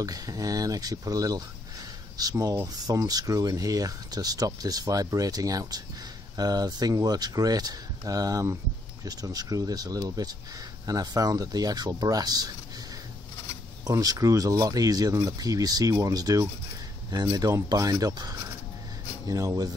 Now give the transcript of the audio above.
And actually put a little small thumb screw in here to stop this vibrating out. The thing works great. Just unscrew this a little bit, and I found that the actual brass unscrews a lot easier than the PVC ones do, and they don't bind up, you know, with